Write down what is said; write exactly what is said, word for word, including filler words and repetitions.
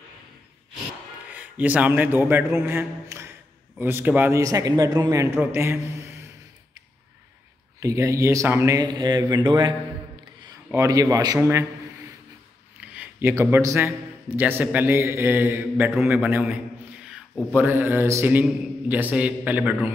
ये सामने दो बेडरूम हैं। उसके बाद ये सेकंड बेडरूम में एंटर होते हैं, ठीक है। ये सामने विंडो है और ये वॉशरूम है। ये कबर्ड्स हैं जैसे पहले बेडरूम में बने हुए हैं। ऊपर सीलिंग जैसे पहले बेडरूम।